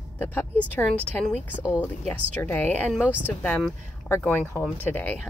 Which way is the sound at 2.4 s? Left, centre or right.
Left.